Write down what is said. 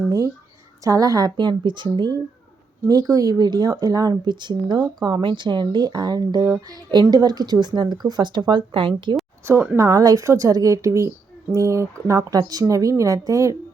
చాలా హ్యాపీ అనిపించింది. మీకు ఈ వీడియో ఎలా అనిపించిందో కామెంట్ చేయండి. అండ్ ఎండ్ వరకు చూసినందుకు first of all thank you. So నా లైఫ్లో జరిగేటివి, నాకు నచ్చినవి నేనైతే.